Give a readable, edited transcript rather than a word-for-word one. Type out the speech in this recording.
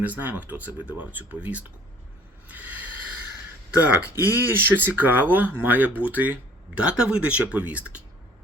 Не знаємо, хто це видавав цю повістку. Так, і що цікаво, має бути дата видачі повістки.